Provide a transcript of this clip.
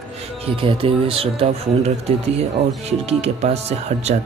ये कहते हुए श्रद्धा फ़ोन रख देती है और खिड़की के पास से हट जाती।